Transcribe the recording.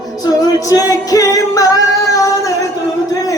솔직히 말해도 돼.